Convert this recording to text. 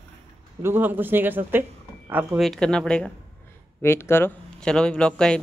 डुगू हम कुछ नहीं कर सकते, आपको वेट करना पड़ेगा, वेट करो। चलो अभी ब्लॉग का।